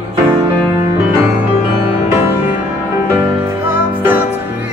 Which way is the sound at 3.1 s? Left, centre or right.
Centre.